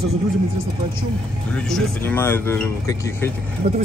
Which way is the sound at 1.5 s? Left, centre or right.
Centre.